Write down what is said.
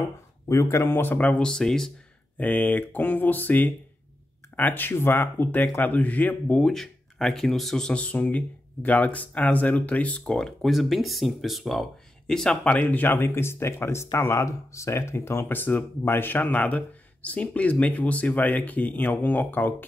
Hoje eu quero mostrar para vocês como você ativar o teclado Gboard aqui no seu Samsung Galaxy A03 Core. Coisa bem simples, pessoal. Esse aparelho já vem com esse teclado instalado, certo? Então não precisa baixar nada. Simplesmente você vai aqui em algum local.